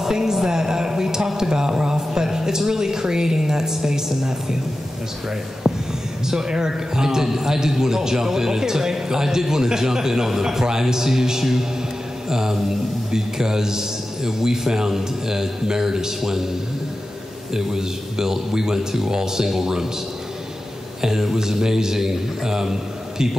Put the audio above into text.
Things that we talked about, Rolf, but it's really creating that space and that feel. That's great. So Eric, I did want to jump in. Okay, Ray, I did want to jump in on the privacy issue because we found at Meritus when it was built, we went to all single rooms, and it was amazing. People.